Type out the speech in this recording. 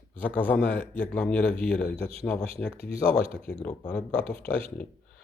Zakazane jak dla mnie rewiry i zaczyna właśnie aktywizować takie grupy, ale była to wcześniej.